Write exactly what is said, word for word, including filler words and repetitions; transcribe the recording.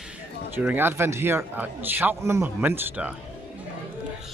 During Advent here at Cheltenham Minster.